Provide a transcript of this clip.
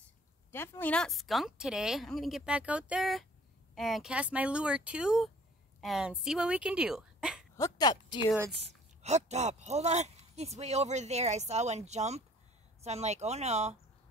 Definitely not skunked today. I'm gonna get back out there and cast my lure too and see what we can do. Hooked up, dudes. Hooked up. Hold on. He's way over there. I saw one jump. So I'm like, oh no.